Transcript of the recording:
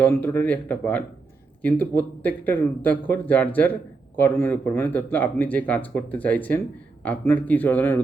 যন্ত্রটারই একটা পার্ট, কিন্তু প্রত্যেকটা রুদ্রাক্ষর যার যার কর্মের উপর, মানে আপনি যে কাজ করতে চাইছেন আপনার কী ধরনের।